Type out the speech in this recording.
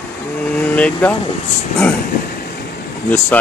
McDonald's. This side.